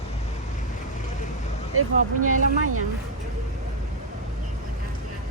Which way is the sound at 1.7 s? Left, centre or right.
Right.